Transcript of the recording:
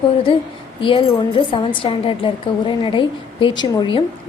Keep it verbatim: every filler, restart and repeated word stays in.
போகிறது இயல் ஒன்று செவன்த் ஸ்டாண்டர்டில் இருக்க உரைநடை பேச்சு மொழியும்.